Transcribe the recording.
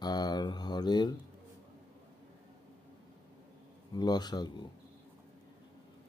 আর হরের লসাগু।